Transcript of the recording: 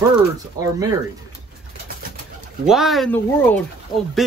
Birds are married. Why in the world, oh big